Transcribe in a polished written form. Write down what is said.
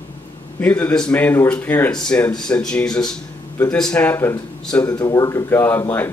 Neither this man nor his parents sinned, said Jesus, but this happened so that the work of God might